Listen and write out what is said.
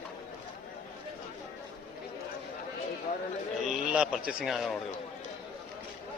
ಎಲ್ಲ ಪರ್ಚೇಸಿಂಗ್ ಆಗ ನೋಡ್ರಿ ಇವು.